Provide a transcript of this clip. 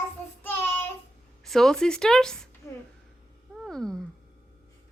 Sisters. Soul Sisters.